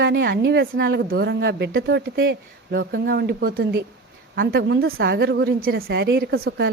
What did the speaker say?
అన్ని వ్యసనాలకు దూరంగా బిడ్డతోటితే లోకంగా ఉండిపోతుంది. అంతకుముందు సాగర్ గురించిన శారీరక సుఖాలు.